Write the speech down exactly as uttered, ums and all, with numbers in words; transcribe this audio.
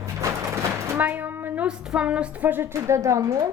Mają mnóstwo, mnóstwo rzeczy do domu.